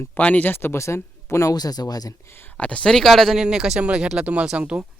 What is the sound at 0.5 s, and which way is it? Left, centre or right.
Speech, left.